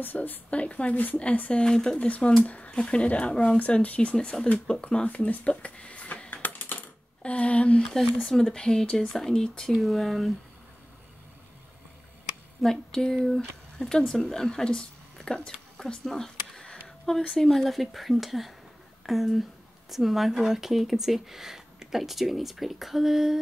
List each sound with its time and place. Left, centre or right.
0.0 s speech: left
0.5 s speech: left
1.5 s speech: centre
2.0 s speech: left
6.3 s typing: left
7.2 s speech: left
7.9 s speech: centre
9.7 s speech: centre
12.6 s speech: centre